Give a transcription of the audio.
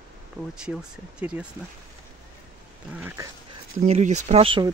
Получился. Интересно. Так. Мне люди спрашивают.